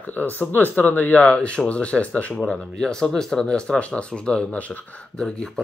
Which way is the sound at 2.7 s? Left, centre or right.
Centre.